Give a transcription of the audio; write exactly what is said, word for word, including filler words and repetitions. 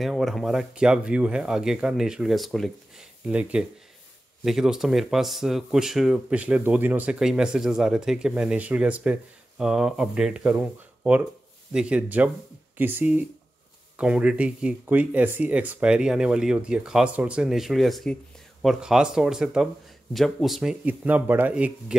हैं और हमारा क्या व्यू है आगे का नेचुरल गैस को लेके। देखिए दोस्तों, मेरे पास कुछ पिछले दो दिनों से कई मैसेजेस आ रहे थे कि मैं नेचुरल गैस पे अपडेट करूं। और देखिए, जब किसी कमोडिटी की कोई ऐसी एक्सपायरी आने वाली होती है, ख़ास तौर से नेचुरल गैस की, और ख़ास तौर से तब जब उसमें इतना बड़ा एक